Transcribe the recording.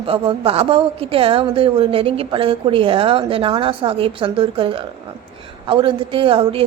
பாபாக்கிட்ட வந்து ஒரு நெருங்கி பழகக்கூடிய அந்த நானா சாஹேப் சந்தோர்கர் அவர் வந்துட்டு அவருடைய